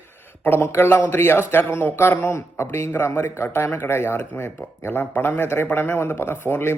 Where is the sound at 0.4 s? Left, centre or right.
Left.